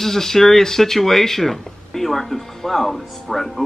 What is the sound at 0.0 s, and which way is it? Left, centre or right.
Speech, centre.